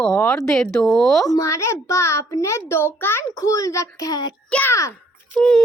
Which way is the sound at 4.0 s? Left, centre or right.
Left.